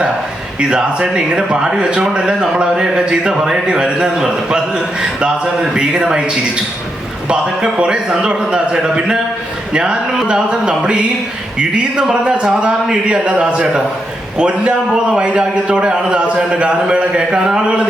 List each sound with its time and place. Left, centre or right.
0.7 s speech: right